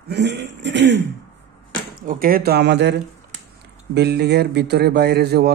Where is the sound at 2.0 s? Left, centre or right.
Right.